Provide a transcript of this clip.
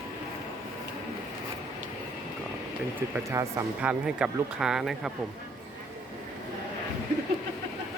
ก็เป็นจุดประชาสัมพันธ์ให้กับลูกค้านะครับผม